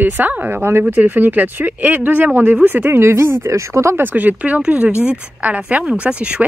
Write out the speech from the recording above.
Ça, rendez-vous téléphonique là-dessus. Et deuxième rendez-vous, c'était une visite. Je suis contente parce que j'ai de plus en plus de visites à la ferme, donc ça c'est chouette.